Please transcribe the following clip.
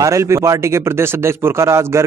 RLP party के प्रदेश अध्यक्ष पुरखाराज गर्ग।